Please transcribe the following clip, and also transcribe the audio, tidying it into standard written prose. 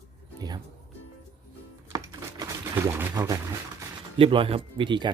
นี่ครับ เขย่าให้เข้ากันครับ เรียบร้อยครับวิธีการ